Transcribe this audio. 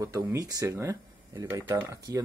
Botão mixer, né? Ele vai estar aqui.